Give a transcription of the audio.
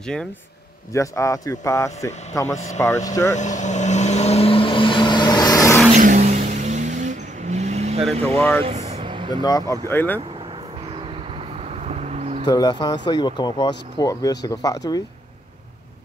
James, just after you pass St. Thomas Parish Church, heading towards the north of the island. To the left hand side, you will come across Port Vale Sugar Factory.